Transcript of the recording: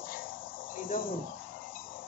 They don't.